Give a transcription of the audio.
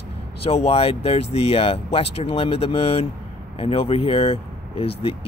So wide. There's the western limb of the moon, and over here is the